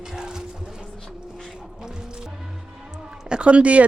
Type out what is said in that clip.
এখন দিয়ে